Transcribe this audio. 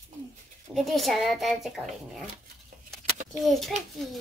一个最小的在这个里面。This is pretty.